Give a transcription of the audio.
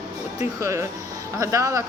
Тых гадалак.